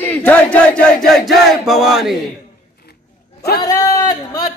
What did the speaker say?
Jai Jai Jai Jai Jai Bhavani. Bharat.